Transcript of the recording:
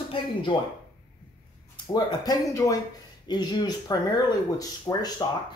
A pegging joint. Well, a pegging joint is used primarily with square stock.